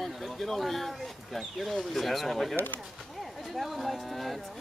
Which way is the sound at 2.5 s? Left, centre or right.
Left.